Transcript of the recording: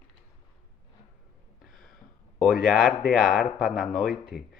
Olhar de harpa na noite.